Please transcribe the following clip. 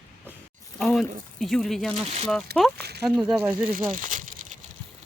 А он Юлія нашла. О, а ну давай, зарізай.